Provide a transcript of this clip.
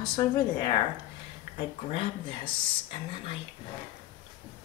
Over there, I grab this and then I